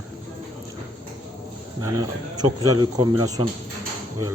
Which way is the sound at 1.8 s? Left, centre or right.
Centre.